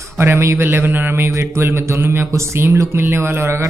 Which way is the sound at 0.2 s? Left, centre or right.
Right.